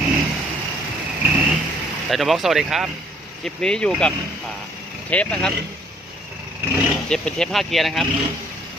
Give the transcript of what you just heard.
ไดโนบ็อกสวัสดีครับ คลิปนี้อยู่กับ เชฟนะครับ เชฟเป็นเชฟ5เกียร์นะครับ